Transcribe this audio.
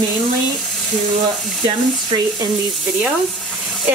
Mainly to demonstrate in these videos.